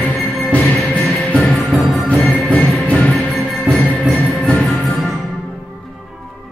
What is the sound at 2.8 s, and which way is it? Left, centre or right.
Music, centre.